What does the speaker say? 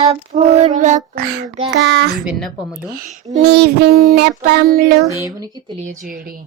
పూర్వకంగా మీ విన్నపములు మీ విన్నపములు దేవునికి తెలియజేయుడి.